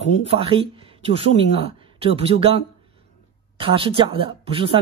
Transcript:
红发黑，就说明啊，这个不锈钢它是假的，不是3。